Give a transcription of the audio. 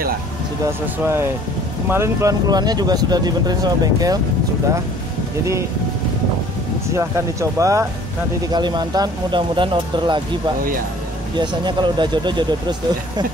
Lah. Sudah sesuai. Kemarin keluhan-keluhannya juga sudah dibenerin sama bengkel, sudah. Jadi silahkan dicoba nanti di Kalimantan, mudah-mudahan order lagi, Pak. Oh iya. Biasanya kalau udah jodoh, jodoh terus tuh.